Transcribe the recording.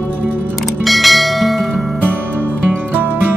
(no speech)